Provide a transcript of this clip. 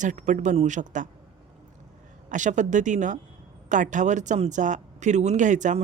झटपट बनवू शकता. अशा पद्धतीनं काठावर चमचा फिरवून घ्यायचा.